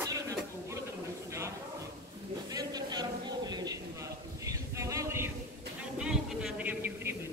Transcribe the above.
Городом государством. Центр торговли очень важный. Существовал еще задолго до древних римлян.